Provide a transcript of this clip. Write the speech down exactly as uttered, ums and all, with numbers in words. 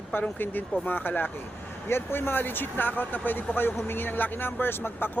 Parungkin din po, mga kalaki. Yan po yung mga legit na account na pwede po kayong humingi ng lucky numbers, magpa